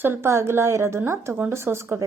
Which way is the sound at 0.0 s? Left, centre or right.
Right.